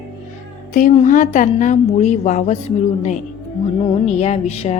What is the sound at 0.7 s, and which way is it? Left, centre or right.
A woman's voice, centre.